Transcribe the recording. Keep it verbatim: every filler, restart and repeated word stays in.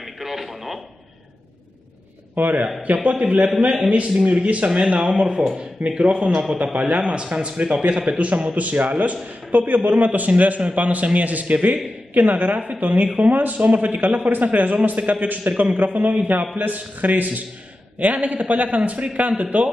Μικρόφωνο. Ωραία. Και από ό,τι βλέπουμε, εμείς δημιουργήσαμε ένα όμορφο μικρόφωνο από τα παλιά μας hands-free, τα οποία θα πετούσαμε ούτως ή άλλως, το οποίο μπορούμε να το συνδέσουμε πάνω σε μια συσκευή και να γράφει τον ήχο μας όμορφα και καλά, χωρίς να χρειαζόμαστε κάποιο εξωτερικό μικρόφωνο για απλές χρήσεις. Εάν έχετε παλιά hands-free, κάντε το.